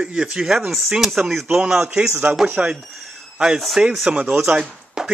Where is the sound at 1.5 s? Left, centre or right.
Centre.